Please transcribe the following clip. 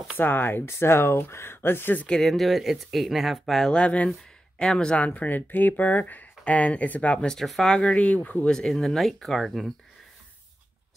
Outside. So let's just get into it. It's 8.5 by 11, Amazon printed paper, and it's about Mr. Foggerty, who was in the night garden.